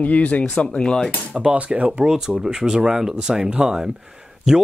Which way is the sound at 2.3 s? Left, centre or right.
Centre.